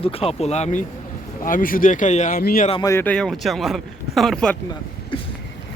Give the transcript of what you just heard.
কাপল, আমি শুধু একাই, আমি আর আমার এটাই হচ্ছে আমার পার্টনার।